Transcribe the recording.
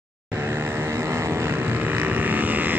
(no speech)